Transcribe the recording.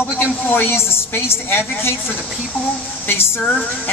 Public employees the space to advocate for the people they serve.